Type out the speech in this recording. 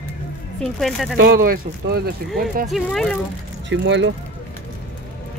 50 también. Todo eso, todo es de 50. Chimuelo. Chimuelo.